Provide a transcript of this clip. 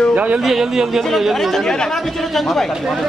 जाओ जल्दी जल्दी जल्दी जल्दी जल्दी जल्दी।